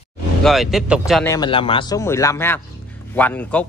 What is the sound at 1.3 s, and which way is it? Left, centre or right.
A man's voice, centre.